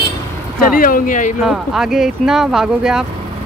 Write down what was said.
चली जाऊंगी I know. हाँ, आगे इतना भागोगे आप।